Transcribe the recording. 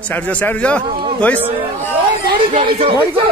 Side हो जाओ, side हो जाओ। तो इस।